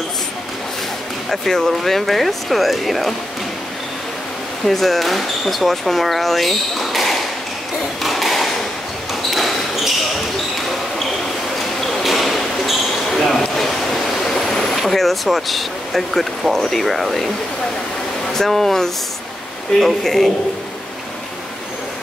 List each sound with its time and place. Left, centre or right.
1.3 s speech: centre
4.6 s speech: centre
8.0 s a sound: centre
11.8 s basketball bounce: centre
14.5 s speech: centre
18.3 s speech: centre